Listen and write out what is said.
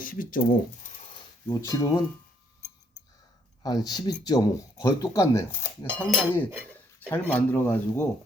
12.5, 요 지름은 한 12.5 거의 똑같네요. 상당히 잘 만들어 가지고.